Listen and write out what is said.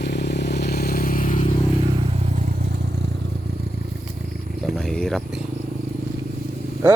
Kaya mahirap eh.